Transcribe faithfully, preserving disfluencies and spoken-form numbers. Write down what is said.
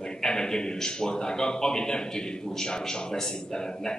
Meg eme gyönyörű sportággal, ami nem tűnik túlságosan veszélytelennek.